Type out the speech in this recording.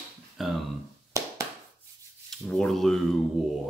Waterloo War.